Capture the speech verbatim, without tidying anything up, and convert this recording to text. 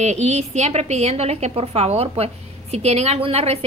Eh, y siempre pidiéndoles que por favor, pues, si tienen alguna receta.